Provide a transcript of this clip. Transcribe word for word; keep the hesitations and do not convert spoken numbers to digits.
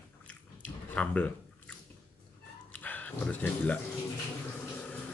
Sambel. Pedasnya gila.